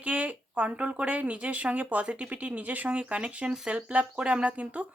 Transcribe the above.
Control করে, নিজের সঙ্গে পজিটিভিটি, নিজের সঙ্গে connection, self love করে আমরা কিন্তু।